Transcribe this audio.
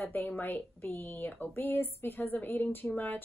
That they might be obese because of eating too much.